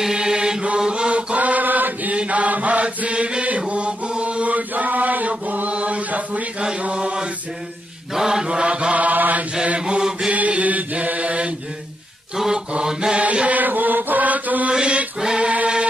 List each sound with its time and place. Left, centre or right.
0.0 s mantra: centre
1.3 s chant: right
2.1 s mantra: right
3.4 s chant: right
5.7 s chant: right
8.1 s chant: centre
8.9 s mantra: right
9.8 s mantra: right
10.3 s mantra: right
13.1 s mantra: right
13.6 s mantra: right
14.7 s mantra: right
15.1 s choir: centre